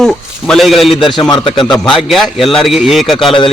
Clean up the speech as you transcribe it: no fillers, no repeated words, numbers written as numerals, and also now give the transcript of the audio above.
ಮಲೆಗಳಲ್ಲಿ ದರ್ಶನ ಮಾಡ್ತಕ್ಕಂಥ ಭಾಗ್ಯ ಎಲ್ಲರಿಗೆ ಏಕಕಾಲದಲ್ಲಿ.